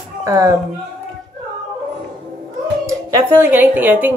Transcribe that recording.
Not feeling anything. I think